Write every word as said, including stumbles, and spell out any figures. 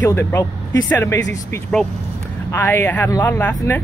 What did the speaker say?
Killed it, bro. He said amazing speech, bro. I had a lot of laughing there.